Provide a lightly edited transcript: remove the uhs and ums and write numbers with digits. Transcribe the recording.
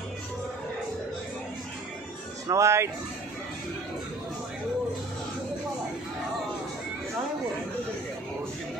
Snow White.